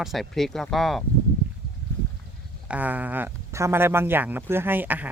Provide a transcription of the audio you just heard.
ใส่พริกแล้วก็ ทำอะไรบางอย่างนะเพื่อให้อาหาร